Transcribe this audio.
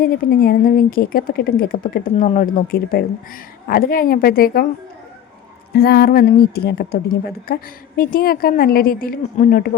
കഴിഞ്ഞ് പിന്നെ ഞാനൊന്ന് കേക്കപ്പം കിട്ടും കേക്കപ്പം കിട്ടും എന്ന് പറഞ്ഞൊരു നോക്കിയിരിപ്പായിരുന്നു. അത് കഴിഞ്ഞപ്പോഴത്തേക്കും സാറ് വന്ന് മീറ്റിങ്ങൊക്കെ തുടങ്ങി. പതുക്കെ മീറ്റിങ്ങൊക്കെ നല്ല രീതിയിൽ മുന്നോട്ട്.